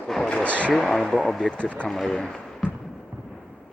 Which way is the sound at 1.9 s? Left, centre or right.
Centre.